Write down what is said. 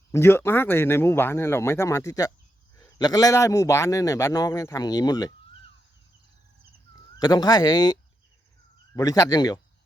มันเยอะมากเลยในหมู่บ้านเนี่ยเราไม่สามารถที่จะ แล้วก็ไล่ๆหมู่บ้านเนี่ยในบ้านนอกเนี่ยทำอย่างนี้หมดเลย ก็ต้องค่ายให้ บริษัทอย่างเดียว